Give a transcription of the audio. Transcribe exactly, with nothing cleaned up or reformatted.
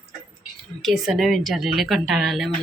केस नाही विचारलेले, कंटाळा आला मला.